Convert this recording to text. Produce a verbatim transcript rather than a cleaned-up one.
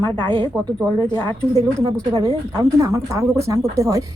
আমার গায়ে কত জল রয়েছে আর চুল দেখলেও তোমরা বুঝতে পারবে, কারণ কি না আমার তাড়াহুড়ো করে স্নান করতে হয়।